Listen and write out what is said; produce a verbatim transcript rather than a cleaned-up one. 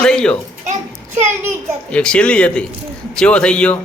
થઈ ગયો? એક છેલ્લી જ હતી. એક છેલ્લી જ હતી. ચેવો થઈ ગયો?